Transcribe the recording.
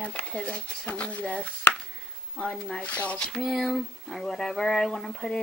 I put like some of this on my doll's room or whatever I want to put it.